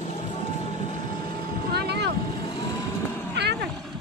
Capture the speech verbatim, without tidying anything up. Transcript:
Mana tu?